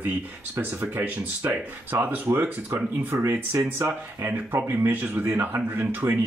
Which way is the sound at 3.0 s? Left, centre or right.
Right.